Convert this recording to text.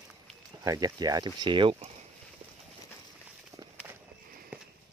Hơi vất vả chút xíu.